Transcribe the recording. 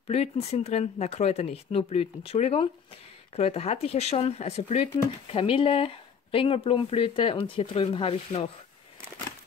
Blüten sind drin, na Kräuter nicht, nur Blüten, Entschuldigung. Kräuter hatte ich ja schon, also Blüten, Kamille, Ringelblumenblüte und hier drüben habe ich noch